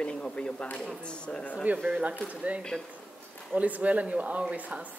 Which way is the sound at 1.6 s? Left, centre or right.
Right.